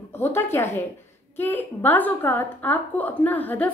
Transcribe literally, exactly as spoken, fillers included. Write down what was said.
होता क्या है कि बाज़ औक़ात आपको अपना हदफ।